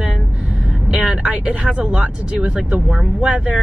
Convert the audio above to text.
And it has a lot to do with like the warm weather.